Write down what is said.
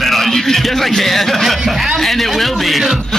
Yes, I can. And it will be.